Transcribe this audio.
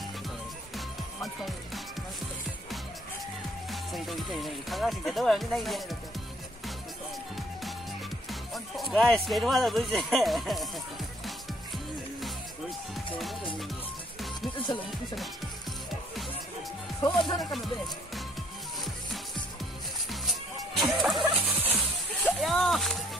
ꯀꯩ ꯇꯧꯔꯤ, ꯀꯩꯅꯣ ꯅꯪꯒꯤ? ꯑꯉꯥꯡꯁꯤꯡ ꯀꯩꯗꯧ ꯑꯣꯏꯔꯝꯅꯤ ꯅꯪꯒꯤꯁꯦ? Guys, ꯀꯩꯅꯣ ꯃꯥ ꯇꯧꯗꯣꯏꯁꯦ? ꯃꯤꯠ ꯎꯏꯁꯜꯂꯣ, ꯃꯤꯠ ꯎꯏꯁꯜꯂꯣ꯫ ꯁꯣ ꯑꯣꯟꯊꯣꯔꯛꯀꯅꯨ ꯕꯦ꯫ ꯑꯌꯥ!